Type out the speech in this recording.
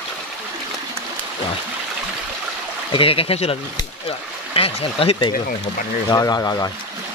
Rồi. Cái lên. À, sẽ là tới tiền rồi. Rồi.